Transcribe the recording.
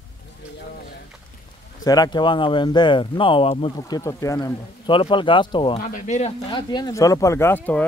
¿Será que van a vender? No, va, muy poquito tienen, va. Solo para el gasto, va. Mami, mira, hasta allá tienen, Solo para el gasto.